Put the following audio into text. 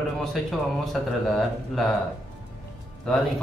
Lo hemos hecho, vamos a trasladar toda la información.